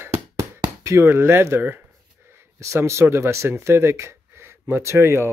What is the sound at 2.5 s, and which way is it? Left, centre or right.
Speech, right.